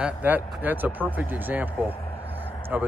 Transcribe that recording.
That's a perfect example of a